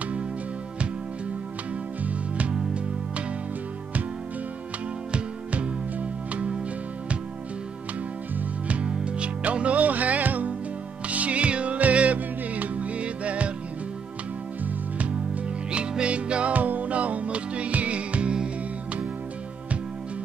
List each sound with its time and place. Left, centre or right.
2.0 s music: right
5.1 s music: right
8.6 s music: right
14.6 s music: right
15.7 s music: right
16.5 s music: right